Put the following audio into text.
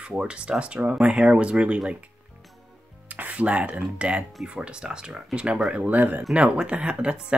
Before testosterone, my hair was really like flat and dead before testosterone. Change number 11. No, what the hell? That's